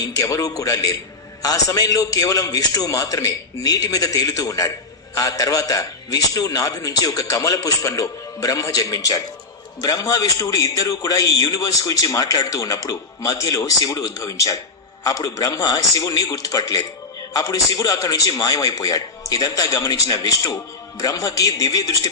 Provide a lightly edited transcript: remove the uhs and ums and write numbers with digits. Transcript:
ఇంకెవరూ కూడా లేరు. ఆ సమయంలో కేవలం విష్ణువు మాత్రమే నీటి మీద తేలుతూ ఉన్నాడు. ఆ తర్వాత విష్ణువు నాభి నుంచి ఒక కమల పుష్పంలో బ్రహ్మ జన్మించాడు. బ్రహ్మ విష్ణువులు ఇద్దరూ కూడా ఈ యూనివర్స్ గురించి మాట్లాడుతూ ఉన్నప్పుడు మధ్యలో శివుడు ఉద్భవించాడు. అప్పుడు బ్రహ్మ శివుణ్ణి గుర్తుపట్టలేదు. అప్పుడు శివుడు అక్కడి నుంచి మాయమైపోయాడు. ఇదంతా గమనించిన విష్ణు బ్రహ్మకి దివ్య దృష్టి.